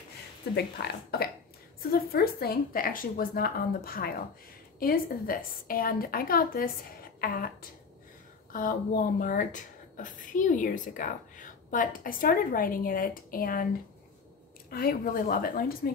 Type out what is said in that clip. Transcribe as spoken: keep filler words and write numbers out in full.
It's a big pile. Okay, so the first thing that actually was not on the pile is this, and I got this at uh, Walmart a few years ago, but I started writing in it and I really love it. Let me just make